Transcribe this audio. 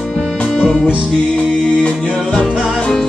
With a whiskey in your left hand.